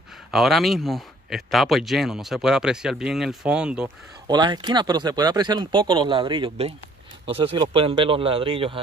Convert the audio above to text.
Ahora mismo está pues lleno, no se puede apreciar bien el fondo o las esquinas, pero se puede apreciar un poco los ladrillos, ¿ven? No sé si los pueden ver los ladrillos.